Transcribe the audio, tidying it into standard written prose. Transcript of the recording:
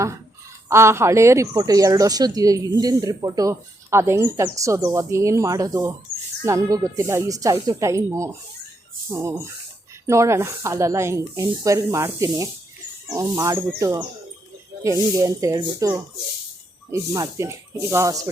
ಆ ಹಳೇ ರಿಪೋರ್ಟು, 2 ವರ್ಷದ ಹಿಂದಿನ ರಿಪೋರ್ಟು, ಅದು ಹೆಂಗೆ ತೆಗ್ಸೋದು, ಅದೇನು ಮಾಡೋದು ನನಗೂ ಗೊತ್ತಿಲ್ಲ. ಇಷ್ಟಾಯಿತು ಟೈಮು. ನೋಡೋಣ, ಅಲ್ಲೆಲ್ಲ ಎನ್ಕ್ವೈರಿ ಮಾಡ್ತೀನಿ. ಮಾಡಿಬಿಟ್ಟು ಹೆಂಗೆ ಅಂತ ಹೇಳ್ಬಿಟ್ಟು ಇದು ಮಾಡ್ತೀನಿ. ಈಗ.